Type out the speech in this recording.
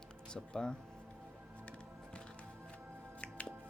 Isa pa.